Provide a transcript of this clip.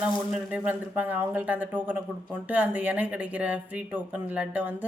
ஒன்று ரெண்டு பேர் வந்திருப்பாங்க, அவங்கள்ட்ட அந்த டோக்கனை கொடுப்போன்ட்டு அந்த எனக்கு கிடைக்கிற ஃப்ரீ டோக்கன் லட்டை வந்து.